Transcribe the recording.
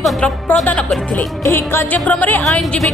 ପତ୍ର ପ୍ରଦାନ କରିଥିଲେ। ଏହି କାର୍ଯ୍ୟକ୍ରମରେ ଆଇନଜୀବୀ।